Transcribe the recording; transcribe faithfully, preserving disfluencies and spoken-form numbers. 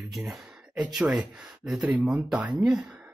Vergine, e cioè le tre montagne.